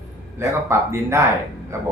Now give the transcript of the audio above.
แล้วก็ปรับดินได้ระบบ